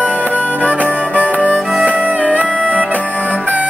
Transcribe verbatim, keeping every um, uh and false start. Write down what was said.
(no speech)